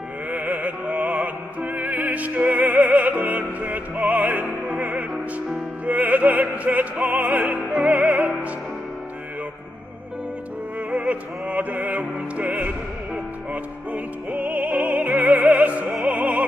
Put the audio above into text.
Wenn an dich gedenket ein Mensch, gedenket ein Mensch, der gute Tage und genug hat und ohne Sorge.